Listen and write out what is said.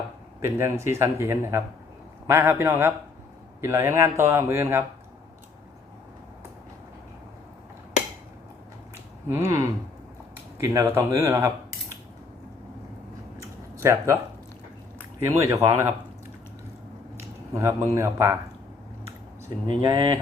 เป็นอย่างสีสันที่เห็นนะครับ มาครับพี่น้องครับ กินแล้วยังงานต่อมื้อกันครับ กินแล้วก็ต้องอื้อนะครับ แซ่บเนาะ ฝีมือเจ้าของนะครับ นะครับเบิ่งเนื้อปลา เส้นใหญ่ๆ